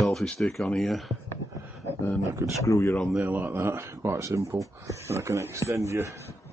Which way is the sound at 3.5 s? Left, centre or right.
Right.